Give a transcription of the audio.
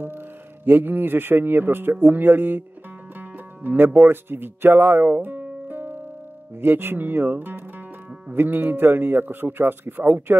Jediný řešení je prostě umělý, nebolestivý těla, jo, věčný, jo, vyměnitelný jako součástky v autě.